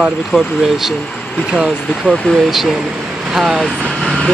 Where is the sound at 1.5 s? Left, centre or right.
Centre.